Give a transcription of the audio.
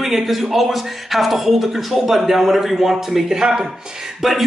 It because you always have to hold the control button down whenever you want to make it happen. But you